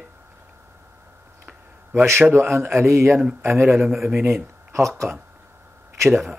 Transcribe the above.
Və əşhədu ən Əliyyən əmirəl müminin haqqan. İki dəfə.